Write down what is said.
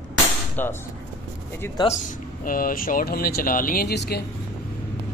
10। ये जी 10 शॉट हमने चला लिए हैं जी इसके।